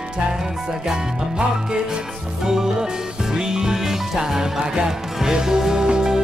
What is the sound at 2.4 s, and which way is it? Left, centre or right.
Music, centre.